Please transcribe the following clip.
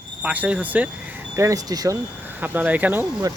পাশেই হচ্ছে train station, আপনারা এখানেও।